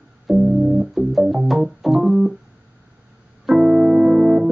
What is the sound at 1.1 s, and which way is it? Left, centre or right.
Organ, centre.